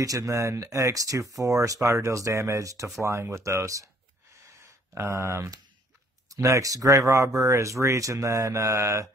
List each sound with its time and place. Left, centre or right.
0.0 s speech: right